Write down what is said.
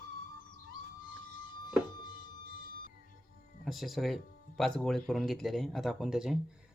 असे सगळे 5 गोळे करून घेतलेले. आता आपण त्याचे